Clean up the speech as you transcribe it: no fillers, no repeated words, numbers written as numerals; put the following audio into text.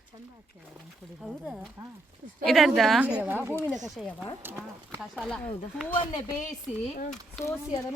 ಹೌದಾ? ಇದದ್ದಾ? ಹೂವಿನ ಕಷಾಯವಾ? ಕಷಾಯ ಹೂವನ್ನೇ ಬೇಯಿಸಿ ಸೋಸಿ ಅದನ್ನು.